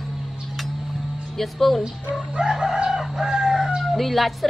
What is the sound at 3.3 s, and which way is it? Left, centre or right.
Crowing, centre.